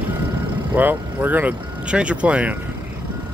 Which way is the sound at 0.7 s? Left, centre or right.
Right.